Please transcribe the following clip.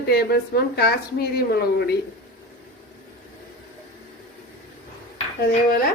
Table spoon Kashmiri മുളക് പൊടി, അതേപോലെ.